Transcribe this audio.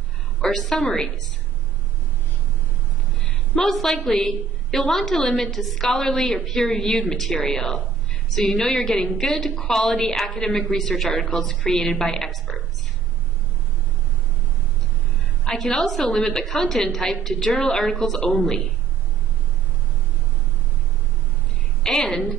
or summaries. Most likely, you'll want to limit to scholarly or peer-reviewed material, so you know you're getting good quality academic research articles created by experts. I can also limit the content type to journal articles only. And